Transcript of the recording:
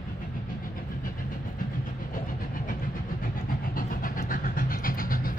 (no speech)